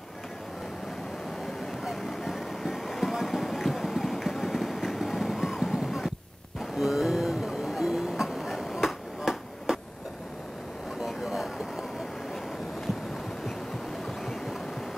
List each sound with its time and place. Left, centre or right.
2.2 s music: centre
6.6 s vehicle: centre
11.0 s vehicle: centre